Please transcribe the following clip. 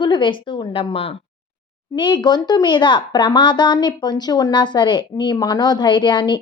వేస్తూ ఉండమ్మా. నీ గొంతు మీద ప్రమాదాన్ని పొంచి ఉన్నా సరే నీ మనోధైర్యాన్ని.